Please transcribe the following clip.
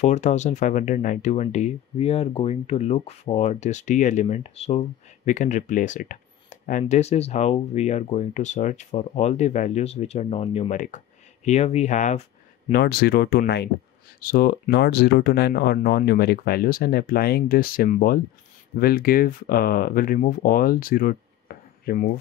4591D, we are going to look for this D element so we can replace it. And this is how we are going to search for all the values which are non-numeric. Here we have not 0 to 9. So not 0 to 9 are non-numeric values, and applying this symbol will remove all zero, remove.